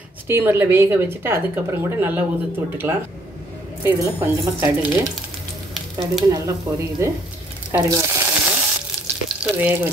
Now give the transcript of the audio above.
ஸ்டீமரில் வேக வச்சுட்டு அதுக்கப்புறம் கூட நல்லா உதுத்து விட்டுக்கலாம். இப்போ இதில் கொஞ்சமாக கடுகு நல்லா பொரியுது. கருவேப்பிலை இப்போ வேக.